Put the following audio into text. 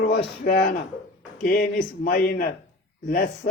సర్వశ్వానం, Canis minor, lesser.